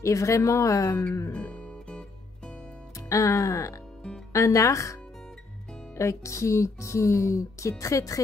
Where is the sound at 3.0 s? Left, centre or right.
Left.